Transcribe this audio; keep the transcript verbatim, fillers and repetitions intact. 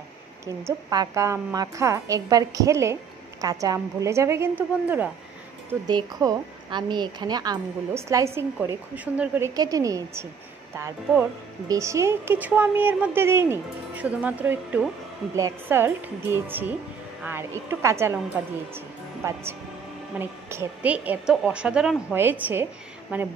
কিন্তু পাকা আম মাখা একবার খেলে কাঁচা আম ভুলে যাবে কিন্তু বন্ধুরা। তো দেখো, আমি এখানে আমগুলো স্লাইসিং করে খুব সুন্দর করে কেটে নিয়েছি। তারপর বেশি কিছু আমি এর মধ্যে দিইনি, শুধুমাত্র একটু ব্ল্যাক সল্ট দিয়েছি আর একটু কাঁচা লঙ্কা দিয়েছি। বাচ্চা মানে খেতে এত অসাধারণ হয়েছে, মানে।